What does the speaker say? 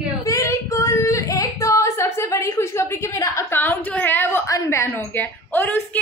बिल्कुल, एक तो सबसे बड़ी खुशखबरी कि मेरा अकाउंट जो है वो अनबैन हो गया और उसके।